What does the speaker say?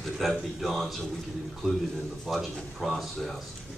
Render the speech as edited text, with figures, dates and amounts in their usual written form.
That that be done so we could include it in the budgeting process.